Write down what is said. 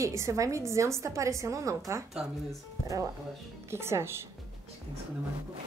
E você vai me dizendo se tá aparecendo ou não, tá? Tá, beleza. Pera lá. Relaxa. O que que você acha? Acho que tem que esconder mais um pouquinho.